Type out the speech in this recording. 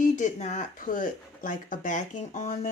She did not put like a backing on them.